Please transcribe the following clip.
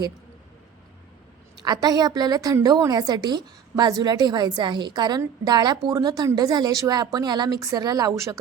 आता हे आपल्याला थंड होण्यासाठी बाजूला ठेवायचं आहे, कारण डाळ्या पूर्ण थंड झाल्याशिवाय आपण याला मिक्सरला लावू शकत.